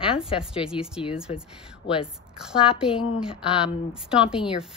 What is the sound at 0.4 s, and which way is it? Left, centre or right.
A woman's voice, centre.